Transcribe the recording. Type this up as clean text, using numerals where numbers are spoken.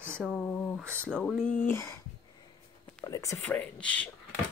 So, slowly, balik sa fridge.